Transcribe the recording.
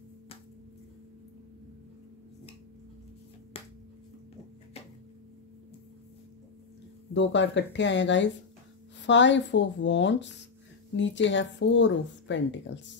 दो कार्ड इकट्ठे आए हैं guys, 5 of wands, नीचे है 4 ऑफ पेंटिकल्स।